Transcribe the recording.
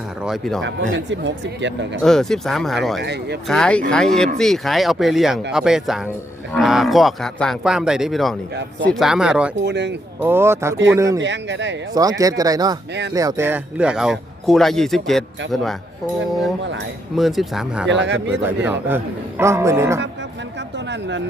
500พี่น้อง ครับว่าเป็น16 17หรอกครับ เออ13 500ขาย FC ขายเอาไปเลี้ยง เอาไปสั่งคอกสั่งฟาร์มได้เด้พี่น้องนี่ ครับ 13 500 คู่หนึ่ง โอ้ถ้าคู่หนึงนี่ แดงก็ได้ 27ก็ได้เนาะ แม่น แล้วแต่เลือกเอาคู่ละ27เพิ่นว่าโอ้ เงินบ่หลาย 13,500เพิ่นเปิดไว้พี่น้องเออเนาะมื้อนี้เนาะ ครับครับมันครับตัวนั้นนั่น